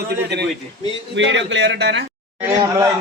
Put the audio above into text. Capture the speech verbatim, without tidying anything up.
Video clear ഇട്ടാനാ.